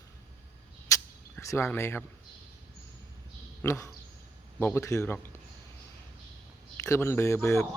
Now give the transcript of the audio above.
จักสิว่าจั่งใดครับ เนาะ บอกบ่ถูกดอก คือมันเบลอเบลอ